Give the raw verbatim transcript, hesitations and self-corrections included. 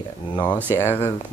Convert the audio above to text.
Nó sẽ.